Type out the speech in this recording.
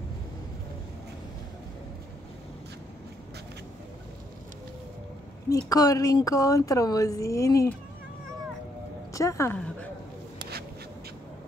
Mi corri incontro, Mosini. Ciao.